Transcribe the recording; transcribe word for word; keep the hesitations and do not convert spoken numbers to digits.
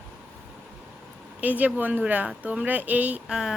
এই যে বন্ধুরা, তোমরা এই।